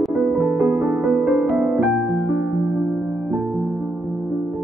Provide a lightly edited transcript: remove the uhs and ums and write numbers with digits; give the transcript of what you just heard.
(no speech)